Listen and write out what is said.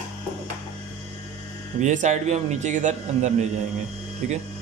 अब ये साइड भी हम नीचे के साथ अंदर ले जाएंगे, ठीक है।